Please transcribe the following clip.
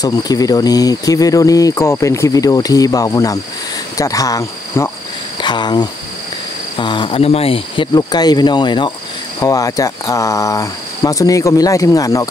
ຊົມຄລິບວິດີໂອນີ້. ຄລິບວິດີໂອນີ້ກໍເປັນຄລິບວິດີໂອທີ່ບ່າວບຸນນຳຈະຖາງເນາະ ຖາງອະນາໄມເຮັດລົກໄກ່ພີ່ນ້ອງເອີຍເນາະ. ເພາະວ່າຈະມາຊຸດນີ້ກໍມີຫຼາຍທີມງານເນາະ.